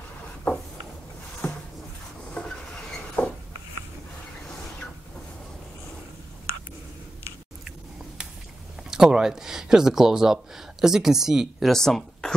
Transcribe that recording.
Alright, here's the close-up. As you can see, there are some